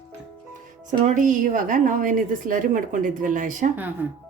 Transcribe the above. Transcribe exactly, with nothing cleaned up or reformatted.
So ನೋಡಿ, ಇವಾಗ ನಾವೇನಿದು slurry ಮಾಡ್ಕೊಂಡಿದ್ವಲ್ಲ ಆಶಾ. ಹಾಂ ಹಾಂ.